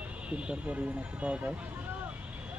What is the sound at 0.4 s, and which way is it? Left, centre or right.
Speech, right.